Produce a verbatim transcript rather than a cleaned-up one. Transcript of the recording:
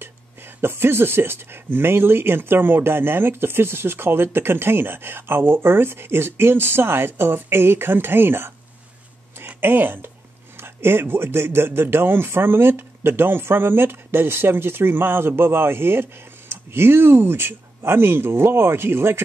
The physicist, mainly in thermodynamics, the physicists call it the container. Our Earth is inside of a container. And it, the, the, the dome firmament, the dome firmament that is seventy-three miles above our head, huge, I mean large electric